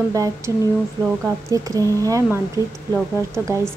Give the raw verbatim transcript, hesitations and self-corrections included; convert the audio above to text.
Back to new vlog. आप देख रहे हैं मानप्रीत व्लॉगर। तो गाइस।